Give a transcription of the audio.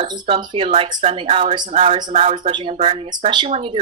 I just don't feel like spending hours and hours and hours dodging and burning, especially when you do